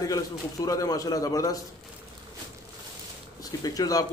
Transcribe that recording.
Article इसमें खूबसूरत है माशाल्लाह, ज़बरदस्त। इसकी पिक्चर्स आपको।